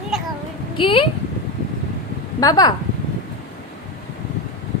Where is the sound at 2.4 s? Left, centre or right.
Centre.